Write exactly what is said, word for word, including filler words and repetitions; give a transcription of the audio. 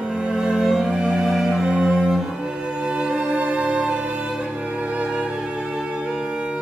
(no speech)